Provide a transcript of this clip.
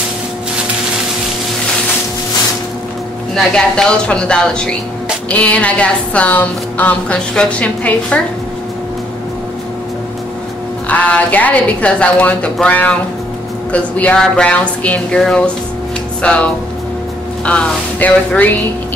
And I got those from the Dollar Tree. And I got some construction paper. I got it because I wanted the brown, because we are brown skinned girls. So there were three.